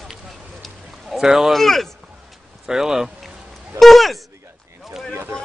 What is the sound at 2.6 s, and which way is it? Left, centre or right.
Speech, centre.